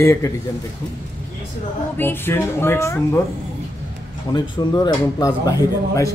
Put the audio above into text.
এই একটা ডিজাইন দেখুন, খুবই অনেক সুন্দর, অনেক সুন্দর এবং প্লাস বাহিরে 22।